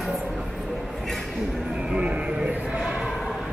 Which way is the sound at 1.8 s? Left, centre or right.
Right.